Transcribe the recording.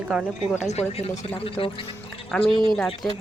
কারণে পুরোটাই করে ফেলেছিলাম। তো আমি রাত্রে।